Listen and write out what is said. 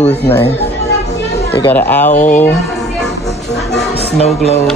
Is nice. They got an owl, snow globe.